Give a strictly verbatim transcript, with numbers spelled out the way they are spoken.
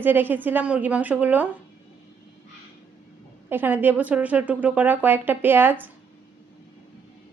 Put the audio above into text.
রেখেছিলাম মুরগি মাংসগুলো। এখানে দেবো ছোটো ছোটো টুকরো করা কয়েকটা পেঁয়াজ।